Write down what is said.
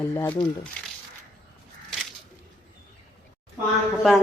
എല്ലാതും ഉണ്ട്. അപ്പം.